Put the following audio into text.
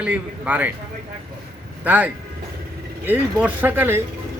বাড়ে। তাই এই বর্ষাকালে।